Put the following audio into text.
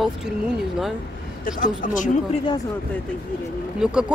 В тюрьму, не знаю. Что Так а к чему привязана-то эта гиря? Ну какой?